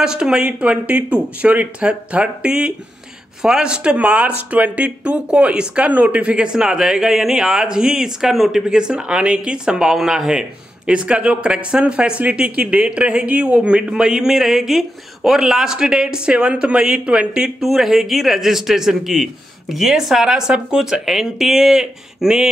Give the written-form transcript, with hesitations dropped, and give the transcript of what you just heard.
1 May 22, sorry 31 March 22 को इसका notification आ जाएगा, यानी आज ही इसका नोटिफिकेशन आने की संभावना है। इसका जो करेक्शन फैसिलिटी की डेट रहेगी वो मिड मई में रहेगी और लास्ट डेट 7 मई 22 रहेगी रजिस्ट्रेशन की। ये सारा सब कुछ एनटीए ने।